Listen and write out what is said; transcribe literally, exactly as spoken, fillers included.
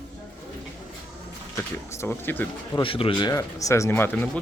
Такі сталактити. Коротше, друзі, я все знімати не буду.